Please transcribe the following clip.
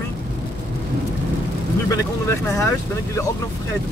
Dus nu ben ik onderweg naar huis. Ben ik jullie ook nog vergeten.